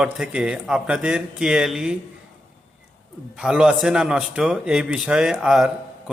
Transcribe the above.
থেকে আপনাদের কেএলই ভালো আছে না নষ্ট এই বিষয়ে আর।